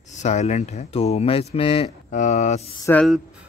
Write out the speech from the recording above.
Silent है। तो मैं इसमें सेल्फ